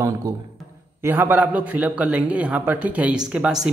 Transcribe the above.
को यहाँ पर आप लोग फिलअप कर लेंगे यहाँ पर, ठीक है। इसके बाद।